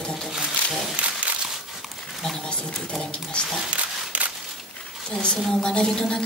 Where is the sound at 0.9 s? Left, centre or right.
Right.